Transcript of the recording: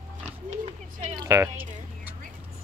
Hey.